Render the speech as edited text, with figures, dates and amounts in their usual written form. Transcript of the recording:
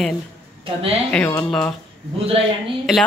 كمان؟ اي والله. بودرة يعني؟ لا.